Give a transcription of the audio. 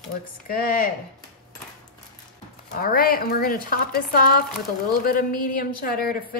Looks good. All right, and we're gonna top this off with a little bit of medium cheddar to finish.